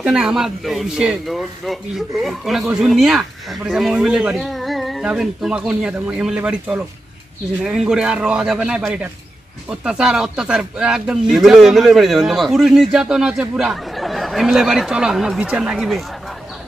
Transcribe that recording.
কেন আমার ইসে অনেক ওষুধ নিয়া তারপরে যাবো এমএলএ বাড়ি যাবেন, তোমাকেও নিয়ে যাবো এমএলএ বাড়ি, চলো। বুঝলেন, এরকম করে আর রওয়া যাবে না বাড়িটা। অত্যাচার অত্যাচার একদম। এমএলএ বাড়ি যাবেন তোমার? পুরুষ নির্যাতন আছে পুরা। এমএলএ বাড়ি চলো, আমার বিচার নাগিবে।